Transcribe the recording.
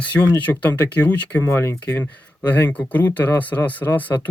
Съёмничок, там такі ручки маленькі, він легенько круте, раз, раз, раз. А тут.